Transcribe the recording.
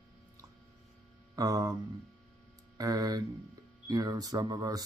And, you know, some of us